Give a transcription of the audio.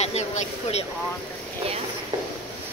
And then like put it on. Yeah.